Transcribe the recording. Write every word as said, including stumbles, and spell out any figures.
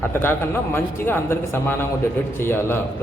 అట్ట కాకుండా మంచిగా అందరికీ సమానంగా ఉండేటట్టు చేయాలా.